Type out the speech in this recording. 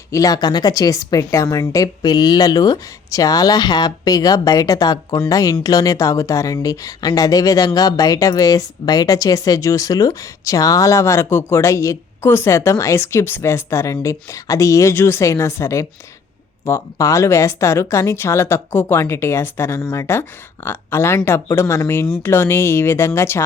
ఇలా కనుక చేసి పెట్టామంటే పిల్లలు చాలా హ్యాపీగా బయట తాగకుండా ఇంట్లోనే తాగుతారండి. అండ్ అదేవిధంగా బయట చేసే జ్యూసులు చాలా వరకు కూడా ఎక్కువ శాతం ఐస్ క్యూబ్స్ వేస్తారండి. అది ఏ జ్యూస్ అయినా సరే పాలు వేస్తారు, కానీ చాలా తక్కువ క్వాంటిటీ వేస్తారనమాట. అలాంటప్పుడు మనం ఇంట్లోనే ఈ విధంగా.